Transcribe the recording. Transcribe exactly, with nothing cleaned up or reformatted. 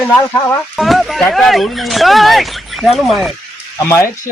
માલ ખાવા. કાકા, રોડ નહીં, આ તો માયક. શાનું માયક? આ માયક છે.